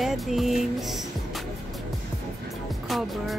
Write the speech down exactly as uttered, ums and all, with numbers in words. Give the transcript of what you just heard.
Beddings, cover.